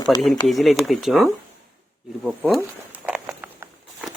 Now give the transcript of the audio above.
15 కేజీలు అయితే తెచ్చాం జీడిపప్పు.